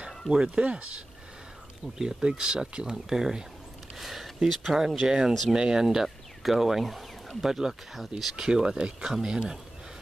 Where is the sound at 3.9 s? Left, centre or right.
Centre.